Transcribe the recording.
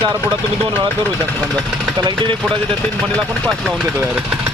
4 फुटात तुम्ही दोन वेळा फिरवू शकता. समजा त्याला 1.5 फुटाच्या त्या तीन फणीला पण पास लावून देतो डायरेक्ट.